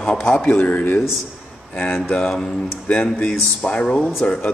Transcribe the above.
How popular it is. And then these spirals are.